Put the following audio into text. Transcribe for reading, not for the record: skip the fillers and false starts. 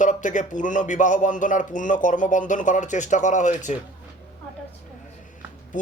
তরফ থেকে পূর্ণ বিবাহ বন্ধন আর পূর্ণ কর্মবন্ধন করার চেষ্টা করা হয়েছে। 28/5।